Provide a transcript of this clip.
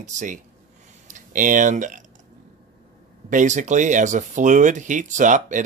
And basically, as a fluid heats up, it